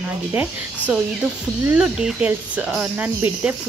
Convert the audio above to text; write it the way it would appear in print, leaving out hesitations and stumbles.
ಆಗಿದೆ. ಸೊ ಇದು full details ನಾನು ಬಿಡದೆ.